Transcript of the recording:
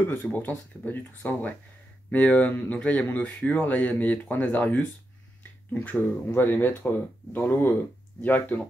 Parce que pourtant ça fait pas du tout ça en vrai. Mais donc là il y a mon Ophiure, là il y a mes trois Nassarius. Donc on va les mettre dans l'eau directement.